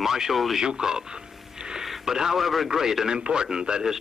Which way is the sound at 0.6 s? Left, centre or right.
Right.